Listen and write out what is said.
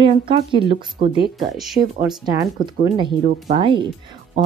प्रियंका के लुक्स को देखकर शिव और स्टैन खुद को नहीं रोक पाए।